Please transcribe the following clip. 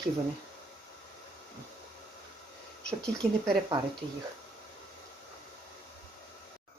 Вони. Щоб тільки не перепарити їх.